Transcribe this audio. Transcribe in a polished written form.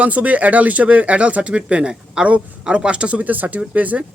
ছবি অ্যাডাল্ট হিসেবে adult certificate পেয়ে নেয়, আরও 5টা ছবিতে সার্টিফিকেট পেয়েছে।